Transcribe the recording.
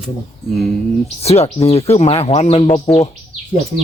อืม เสือกนี่คือหมาหอนมันบ่ปู เสียก